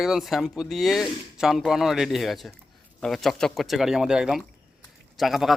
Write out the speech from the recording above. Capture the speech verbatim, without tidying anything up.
একদম শ্যাম্পু দিয়ে চান করানো রেডি হয়ে গেছে। দেখো চকচক করছে গাড়ি আমাদের একদম, চাকা ফাকা।